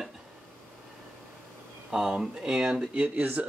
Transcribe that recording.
And it is